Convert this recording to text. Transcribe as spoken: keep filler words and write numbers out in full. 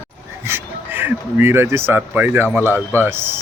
वीराची साथ पाहिजे आम्हाला आज बस.